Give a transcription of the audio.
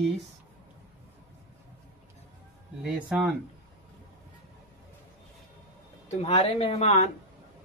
Lesson. तुम्हारे मेहमान।